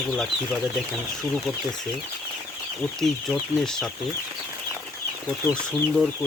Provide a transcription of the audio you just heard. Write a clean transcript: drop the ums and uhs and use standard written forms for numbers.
গুলা কীভাবে দেখেন শুরু করতেছে অতি যত্নের সাথে, কত সুন্দর করে।